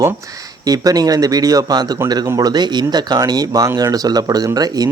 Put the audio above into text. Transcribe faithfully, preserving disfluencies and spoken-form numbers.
இப்போ நீங்கள் இந்த வீடியோ பார்த்து கொண்டிருக்கும் பொழுது இந்த காணியை வாங்க என்று சொல்லப்படுகின்ற.